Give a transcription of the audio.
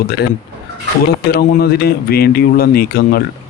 സഹോദരൻ പുറത്തിറങ്ങുന്നതിന് വേണ്ടിയുള്ള നീക്കങ്ങൾ.